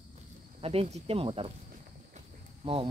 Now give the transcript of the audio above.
あ、ベンチ行ってももたろ。もう。